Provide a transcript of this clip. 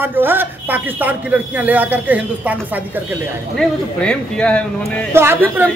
जो है पाकिस्तान की लड़कियां ले आकर के हिंदुस्तान में शादी करके ले आए। नहीं, वो तो प्रेम किया है उन्होंने। तो आप भी प्रेम।